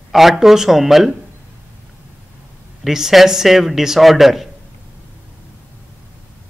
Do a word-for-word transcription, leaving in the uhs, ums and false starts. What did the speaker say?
Autosomal recessive disorder.